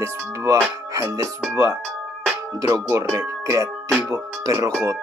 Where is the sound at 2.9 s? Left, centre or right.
Right.